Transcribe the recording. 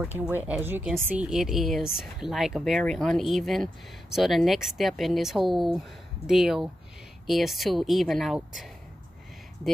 Working with, as you can see, it is like very uneven. So the next step in this whole deal is to even out.